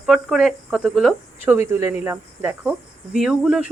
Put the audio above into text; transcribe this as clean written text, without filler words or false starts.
পট করে কতগুলো ছবি তুলে নিলাম। দেখো ভিউগুলো।